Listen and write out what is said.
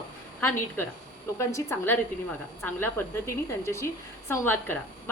हा नीट करा. लोकांशी चांगल्या रीतीने वागा, चांगल्या पद्धतीने त्यांच्याशी संवाद करा.